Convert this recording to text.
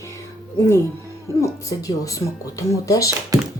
Ні, ну, це діло смаку, тому теж.